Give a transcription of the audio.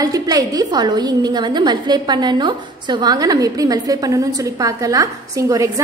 Multiply the following. நீங்க வந்து multiply பண்ணணும். ஸோ வாங்க நம்ம எப்படி மல்டிப்ளை பண்ணணும்னு சொல்லி பார்க்கலாம். ஸோ இங்க ஒரு